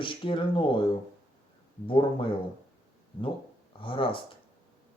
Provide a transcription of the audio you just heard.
Шкільною. Бурмило. Ну, гаразд.